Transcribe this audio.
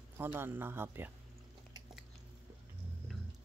Hold on and I'll help you.